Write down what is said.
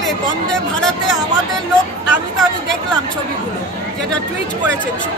বন্দে ভারতে আমাদের লোক, আমি দেখলাম ছবিগুলো যেটা টুইট করেছেন।